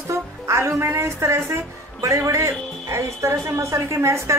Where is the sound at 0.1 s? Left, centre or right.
Right.